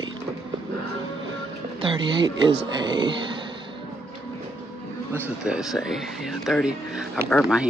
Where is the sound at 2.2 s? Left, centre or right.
Centre.